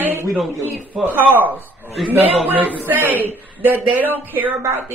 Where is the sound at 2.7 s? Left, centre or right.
Left.